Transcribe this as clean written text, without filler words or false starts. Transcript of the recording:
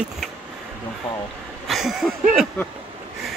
Don't fall.